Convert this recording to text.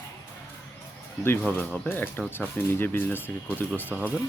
দুইভাবে হবে। একটা হচ্ছে আপনি নিজে বিজনেস থেকে ক্ষতিগ্রস্ত হবেন।